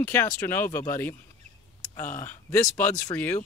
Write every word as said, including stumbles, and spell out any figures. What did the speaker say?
Castronova, buddy, uh, this bud's for you.